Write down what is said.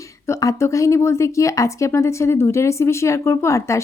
তো আত্মকাহিনী বলতে গিয়ে আজকে আপনাদের সাথে দুইটা রেসিপি শেয়ার করব, আর তার